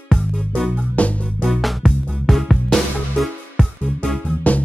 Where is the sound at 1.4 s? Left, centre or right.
Centre.